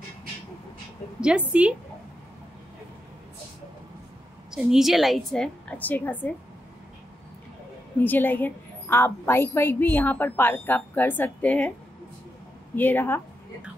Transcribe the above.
Just see. अच्छा, नीचे lights है अच्छे खासे, नीचे लाइट है। आप बाइक वाइक भी यहाँ पर पार्क आप कर सकते हैं। ये रहा।